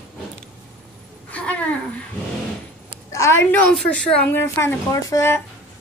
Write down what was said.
I don't know. I know for sure I'm going to find the cord for that.